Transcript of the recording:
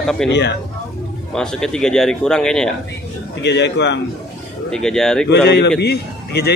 Cakep ini. Iya. Masuknya 3 jari kurang kayaknya ya. 3 jari kurang. 3 jari kurang 2 jari dikit. Lebih, 3 jari.